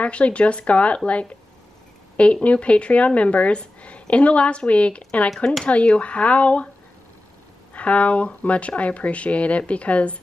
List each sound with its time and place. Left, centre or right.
0.0 s speech: left
2.4 s speech: left
7.7 s speech: left